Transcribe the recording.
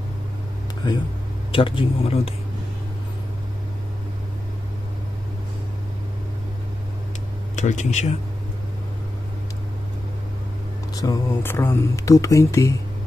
Ayun, charging mga lodi. Charging siya. So from 220.